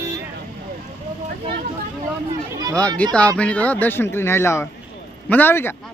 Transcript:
વાહ, ગીતા અભિની તો દર્શન કરીને આયલા આવે. મજા આવી કે?